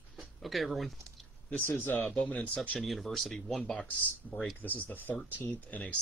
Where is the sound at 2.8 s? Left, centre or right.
Centre.